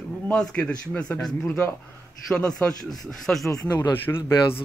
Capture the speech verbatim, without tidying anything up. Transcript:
Bu maskedir. Şimdi mesela biz burada şu anda saç saç dosunda uğraşıyoruz. Beyazlık.